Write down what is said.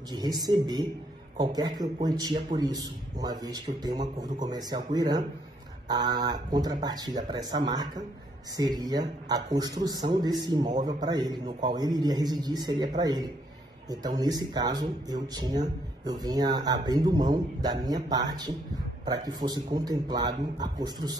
De receber qualquer quantia por isso, uma vez que eu tenho um acordo comercial com o Irã, a contrapartida para essa marca seria a construção desse imóvel para ele, no qual ele iria residir, seria para ele. Então, nesse caso, eu vinha abrindo mão da minha parte para que fosse contemplado a construção.